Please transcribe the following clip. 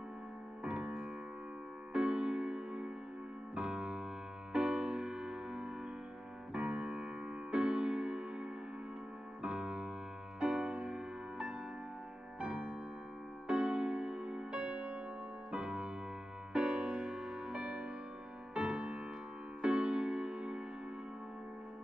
(no speech)